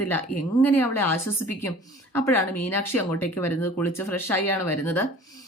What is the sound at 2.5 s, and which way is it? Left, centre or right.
Speech, left.